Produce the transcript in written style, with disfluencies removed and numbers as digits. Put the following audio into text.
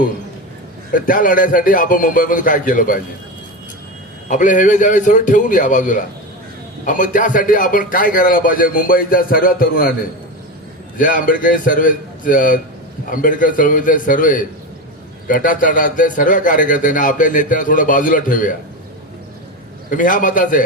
तर त्या लढ्यासाठी आपण मुंबईमध्ये काय केलं पाहिजे? आपले हेवे दावे सर्व ठेवून या बाजूला. मग त्यासाठी आपण काय करायला पाहिजे? मुंबईच्या सर्व तरुणांनी, ज्या आंबेडकर चळवळीतले सर्व गटातटातले सर्व कार्यकर्त्यांनी आपल्या नेत्यांना थोडं बाजूला ठेवूया. मी ह्या मताचे आहे.